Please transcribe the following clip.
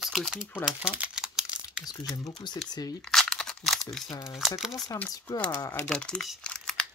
Cosmique pour la fin, parce que j'aime beaucoup cette série. Ça commence un petit peu à dater.